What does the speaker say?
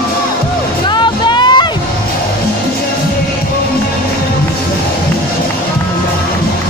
Go, babe!